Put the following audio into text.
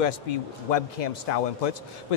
USB webcam style inputs, but